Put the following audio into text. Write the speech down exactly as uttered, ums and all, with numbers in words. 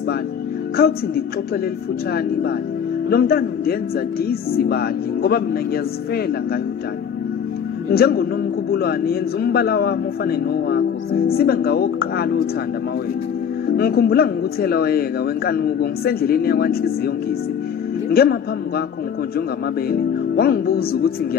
Bali, khawuthi ndikuxoxele elifutshane ibali. Lo mntana undenza dizzy bali ngoba mina ngiyazifela ngaye udali. NjengoNomkhubulwane yenza umbala wami ufane nowakho, sibe ngawokuqala othanda amawele. Ngikhumbula ngikuthela wayeka wenkanuko ngisendleleni yakwanhliziyo ngise. Ngema phambi kwakho ngikhonjwe ngamabele, wangibuza ukuthi.